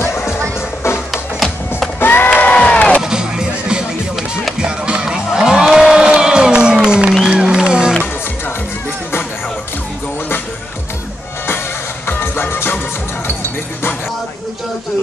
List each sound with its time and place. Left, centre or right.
0.0 s music: left
1.1 s music: centre
2.0 s a sound: left
2.3 s crowd: centre
3.0 s music: centre
12.1 s music: left